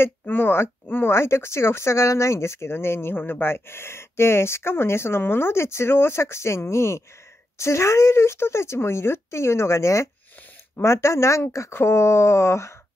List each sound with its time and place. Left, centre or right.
0.0 s speech: left